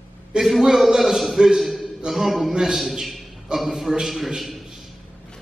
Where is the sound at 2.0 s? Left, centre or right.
Right.